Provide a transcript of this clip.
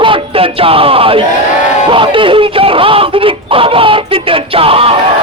করতে চাই, প্রতিহিংসার রাজনীতি কবর দিতে চাই।